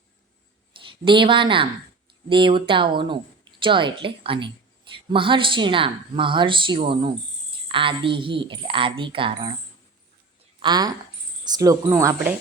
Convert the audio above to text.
દેવાનામ દેવતાઓનું, ચ એટલે અને, મહર્ષિણામ મહર્ષિઓનું, આદિહિ એટલે આદિ કારણ. આ શ્લોકનું આપણે.